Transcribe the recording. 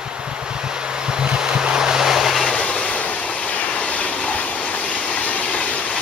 (no speech)